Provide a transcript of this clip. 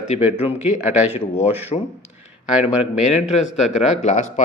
ప్రతి బెడ్రూమ్కి attached washroom. And మనకు మెయిన్ ఎంట్రన్స్ దగ్గర గ్లాస్.